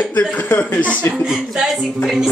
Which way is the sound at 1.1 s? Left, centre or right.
Centre.